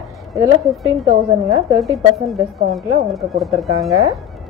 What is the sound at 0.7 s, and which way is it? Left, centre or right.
Speech, centre.